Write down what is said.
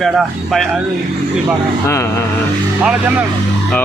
ಬೇಡ, ಬಾಯ್ ಅದು ಭಾಳ. ಹಾಂ ಹಾಂ ಹಾಂ ಭಾಳ ಜನ.